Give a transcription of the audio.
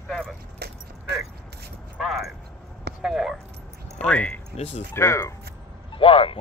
7, 6, 5, 4, 3, Oh, this is cool. 2, 1.